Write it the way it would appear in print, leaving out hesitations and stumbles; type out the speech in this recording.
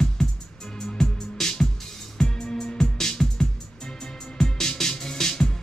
(no speech)